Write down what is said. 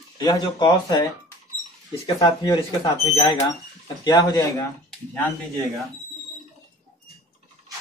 यह जो कॉस है इसके साथ भी और इसके साथ भी जाएगा, तो क्या हो जाएगा, ध्यान दीजिएगा।